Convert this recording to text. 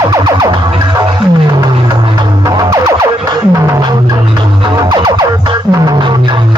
(no speech)